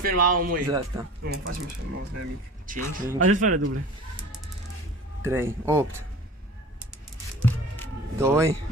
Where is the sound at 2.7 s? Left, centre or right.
Right.